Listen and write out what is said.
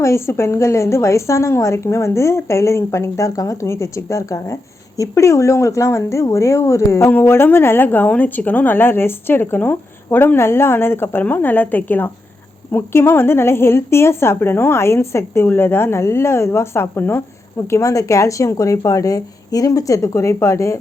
வயசு பெண்கள்லேருந்து வயசானவங்க வரைக்குமே வந்து டைலரிங் பண்ணிட்டு தான் இருக்காங்க, துணி தைச்சிட்டு தான் இருக்காங்க. இப்படி உள்ளவங்களுக்குலாம் வந்து ஒரே ஒரு அவங்க உடம்பு நல்லா கவனிச்சிக்கணும், நல்லா ரெஸ்ட் எடுக்கணும். உடம்பு நல்லா ஆனதுக்கப்புறமா நல்லா தைக்கலாம். முக்கியமாக வந்து நல்லா ஹெல்த்தியாக சாப்பிடணும், அயன் சக்தி உள்ளதாக நல்ல இதுவாக சாப்பிடணும். முக்கியமாக இந்த கால்சியம் குறைபாடு, இரும்பு சத்து குறைபாடு.